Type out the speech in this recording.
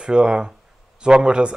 Dafür sorgen wollte, dass